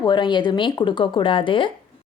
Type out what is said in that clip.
உரம் எதுவுமே கொடுக்கக்கூடாது.